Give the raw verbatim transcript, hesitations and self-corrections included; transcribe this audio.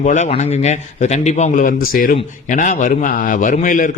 போல வணங்குங்க. அது கண்டிப்பா உங்களை வந்து சேரும். ஏன்னா வறுமை வறுமையில இருக்க.